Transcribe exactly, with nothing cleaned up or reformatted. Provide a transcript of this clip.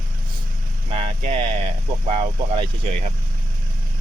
มาแก้พวกวาล์วพวกอะไรเฉยๆครับ